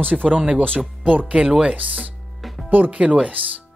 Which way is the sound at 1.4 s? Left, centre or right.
Right.